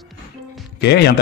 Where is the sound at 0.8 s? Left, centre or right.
Left.